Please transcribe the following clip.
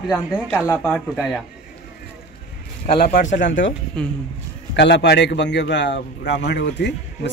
जानते हैं काला पहाड़ टूटाया, काला पहाड़ से जानते हो? काला पहाड़ एक बंगे ब्राह्मण वो थी।